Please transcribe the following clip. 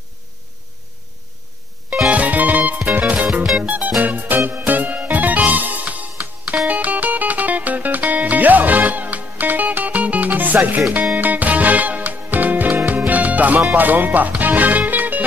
Yo! Saike. Tamampa dompa.